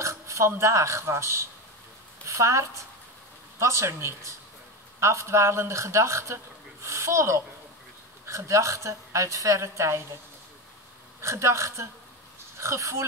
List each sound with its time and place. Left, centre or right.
0.0 s a woman's voice: right
11.1 s speech: right